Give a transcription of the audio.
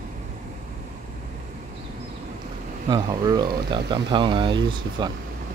啊，好热哦！等下刚拍完来去吃饭。